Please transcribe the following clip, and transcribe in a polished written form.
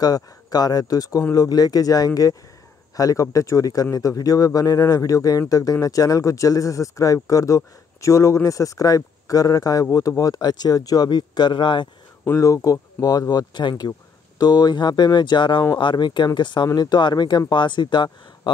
का कार है, तो इसको हम लोग लेके जाएंगे हेलीकॉप्टर चोरी करने। तो वीडियो पे बने रहना, वीडियो के एंड तक देखना। चैनल को जल्दी से सब्सक्राइब कर दो। जो लोगों ने सब्सक्राइब कर रखा है वो तो बहुत अच्छे है, जो अभी कर रहा है उन लोगों को बहुत बहुत thank you. तो यहाँ पे मैं जा रहा हूँ आर्मी कैंप के सामने। तो आर्मी कैंप पास ही था।